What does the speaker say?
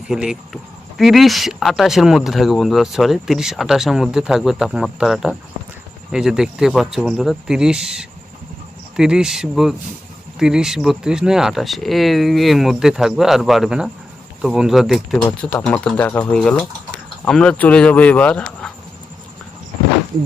খেলি একটু। 30-28-এর মধ্যে থাকবে বন্ধুরা, সরি 30-28-এর মধ্যে থাকবে তাপমাত্রাটা। এই যে দেখতে পাচ্ছ বন্ধুরা, 30 30 30 32 নয় 28 এর মধ্যে থাকবে, আর বাড়বে না। তো বন্ধুরা দেখতে পাচ্ছ তাপমাত্রা দেখা হয়ে গেল। আমরা চলে যাব এবার।